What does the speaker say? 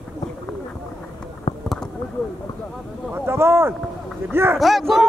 Matabane, c'est bien.